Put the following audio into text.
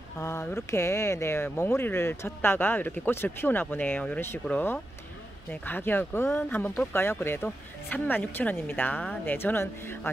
아, 이렇게 네, 몽우리를 쳤다가 이렇게 꽃을 피우나 보네요. 이런 식으로. 네, 가격은 한번 볼까요? 그래도 36,000원입니다. 네, 저는